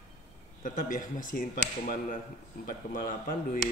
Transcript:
Tetap ya masih 4,8.